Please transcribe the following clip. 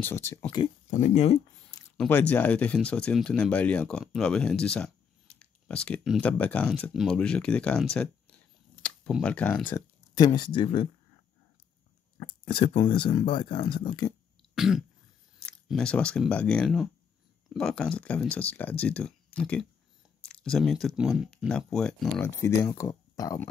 Sòti, ok? Tande byen, wi. Nou pa di, a, yo te fin sòti, m tounen bay li ankò. Nou pa bezwen di sa. Paske m t ap bay 47, m oblije kite 47 pou m bay 47. Demen si Dye vle. Se pou rezon m pa bay 47, ok? Men se paske m pa genyen l, non. M pa 47 ka vin sòti la ditou, ok? Zanmi tout moun, n ap wè nan lòt videyo ankò. Pa.